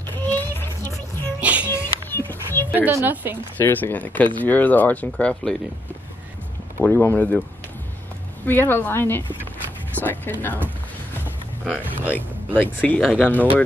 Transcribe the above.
I've done nothing. Seriously, because you're the arts and craft lady. What do you want me to do? We got to line it so I can know. All right, see, I got nowhere.